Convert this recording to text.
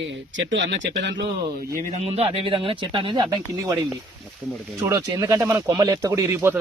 చెట్టు అన్న చెప్పే దాంట్లో ఏ విధంగా ఉందో అదే విధంగానే చెట్టు అనేది అడ్డం కిందికి పడింది చూడొచ్చు. ఎందుకంటే మనం కొమ్మ లేపితే కూడా ఇరిగిపోతుంది.